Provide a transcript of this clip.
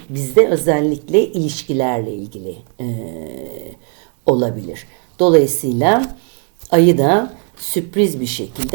Bizde özellikle ilişkilerle ilgili olabilir. Dolayısıyla ayı da sürpriz bir şekilde.